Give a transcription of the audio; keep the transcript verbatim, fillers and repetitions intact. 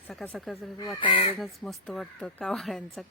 सकाळ सकाळचं वातावरणच मस्त वाटतं, कावळ्यांचा.